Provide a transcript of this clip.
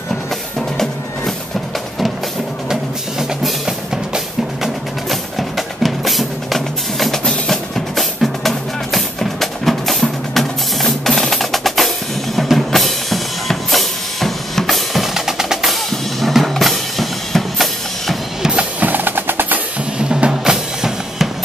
(no speech)